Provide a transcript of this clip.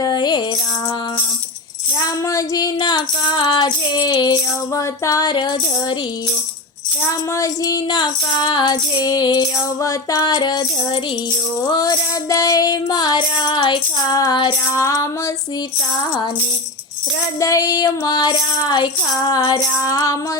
જય રામ. રામજીના કાજે અવતાર ધર્યો, રામજીના કાજે અવતાર ધર્યો. હૃદય રાખ્યા રામ સીતાને, હૃદય રાખ્યા રામ.